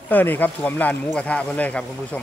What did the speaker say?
นี่ครับ ท่วมร้านหมูกระทะเพิ่นเลยครับคุณผู้ชม